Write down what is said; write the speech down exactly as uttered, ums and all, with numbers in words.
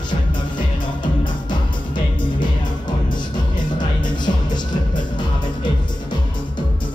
Scheinbar sehr noch undankbar, wenn wir uns im reinen Zorn gestritten haben, ist.